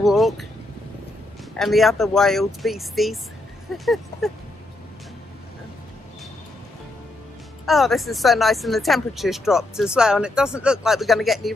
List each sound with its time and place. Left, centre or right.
0.0 s speech: centre
1.6 s speech: centre
3.7 s a sound: centre
7.6 s speech: centre